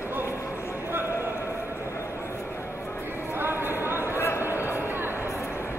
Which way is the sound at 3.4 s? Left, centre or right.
Right.